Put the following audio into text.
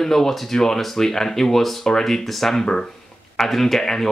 Didn't know what to do, honestly, and it was already December. I didn't get any.